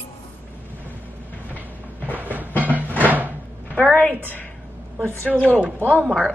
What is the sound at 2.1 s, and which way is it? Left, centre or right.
Music, right.